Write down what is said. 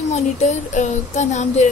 Monitor का नाम दे।